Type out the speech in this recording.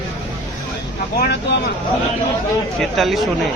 4300 ને.